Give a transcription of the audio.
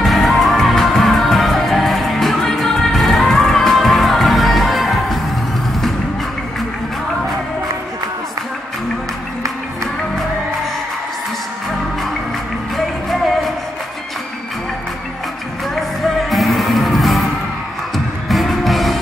You ain't going nowhere.